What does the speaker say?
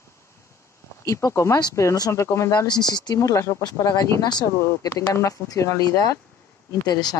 Y poco más, pero no son recomendables, insistimos, las ropas para gallinas, salvo que tengan una funcionalidad interesante.